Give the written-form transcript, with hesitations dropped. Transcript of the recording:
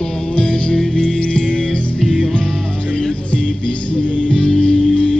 Коли живі співають ці пісні.